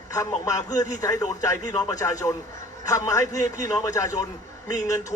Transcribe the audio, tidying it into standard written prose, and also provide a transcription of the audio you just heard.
ทำออกมาเพื่อที่จะให้โดนใจพี่น้องประชาชนทำมาให้พี่น้องประชาชนมีเงินทุน